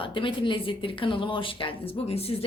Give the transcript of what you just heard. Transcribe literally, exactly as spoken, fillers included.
Demet'in Lezzetleri kanalıma hoş geldiniz. Bugün sizle